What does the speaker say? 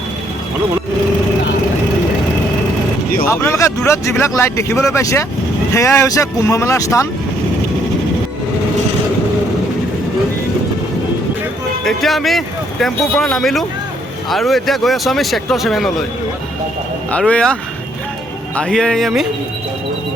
আপোনালোকে দূৰত যিবিলাক লাইট দেখিবলৈ পাইছে, সেয়াই হৈছে কুম্ভমেলাৰ স্থান। এতিয়া আমি টেম্পুৰ পৰা নামিলোঁ আৰু এতিয়া গৈ আছোঁ আমি ছেক্টৰ 7লৈ। আৰু এয়া আহি আহি আমি।